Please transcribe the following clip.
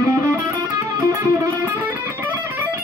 (no speech)